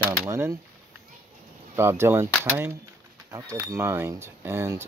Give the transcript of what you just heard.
John Lennon, Bob Dylan, Time Out of Mind, and